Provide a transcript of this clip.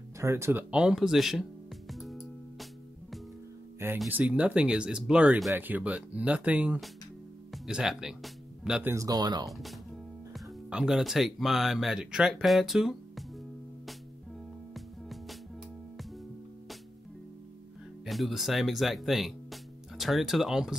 Turn it to the on position. And you see nothing is, it's blurry back here, but nothing is happening. Nothing's going on. I'm gonna take my Magic Trackpad 2 and do the same exact thing. I turn it to the on position.